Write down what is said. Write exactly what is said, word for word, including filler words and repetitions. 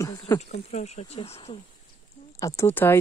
Z rączką, proszę cię, stój. A tutaj